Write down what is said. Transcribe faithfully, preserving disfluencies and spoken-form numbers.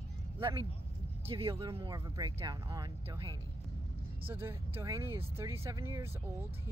Let me give you a little more of a breakdown on Doheny. So Do- Doheny is thirty-seven years old. He